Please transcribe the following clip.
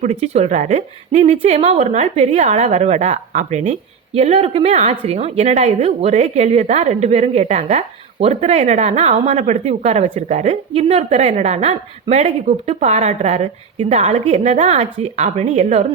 பிடிச்சி சொல்றாரு, நீ நிச்சயமா ஒரு நாள் பெரிய ஆளா வருவடா அப்படின்னு. எல்லோருக்குமே ஆச்சரியம். என்னடா இது, ஒரே கேள்வியை தான் ரெண்டு பேரும் கேட்டாங்க. ஒருத்தரை என்னடான்னா அவமானப்படுத்தி உட்கார வச்சிருக்காரு, இன்னொருத்தரை என்னடான்னா மேடைக்கு கூப்பிட்டு பாராட்டுறாரு. இந்த ஆளுக்கு என்னதான் ஆச்சு அப்படின்னு எல்லோரும்.